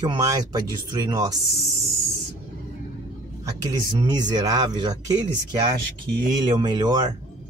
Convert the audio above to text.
Mais para destruir nós. Aqueles miseráveis, aqueles que acham que ele é o melhor.